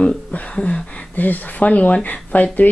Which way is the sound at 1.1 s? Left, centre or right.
Left.